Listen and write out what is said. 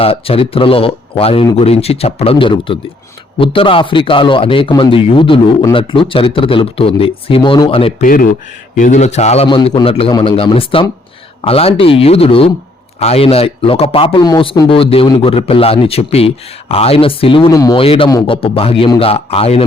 చరిత్రలో వారిని గురించి చెప్పడం జరుగుతుంది. ఉత్తర ఆఫ్రికాలో అనేక మంది యూదులు ఉన్నట్లు చరిత్ర తెలుపుతోంది. సీమోను అనే పేరు యూదులు చాలా మందికి ఉన్నట్లుగా మనం గమనిస్తాం. అలాంటి యూదుడు ఆయన లోక పాపలు మోసుకుని పోవు దేవుని గొర్రెపిల్ల అని చెప్పి ఆయన సిలువను మోయడము గొప్ప భాగ్యంగా ఆయన.